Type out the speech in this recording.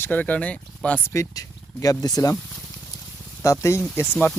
করার কারণে 5 fit gap দিছিলাম, তাতেই স্মার্ট।